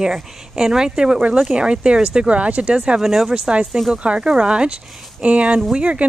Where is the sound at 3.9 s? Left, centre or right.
Right.